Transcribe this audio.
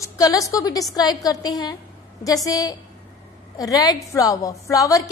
Colours को भी describe करते हैं, जैसे red flower, flower.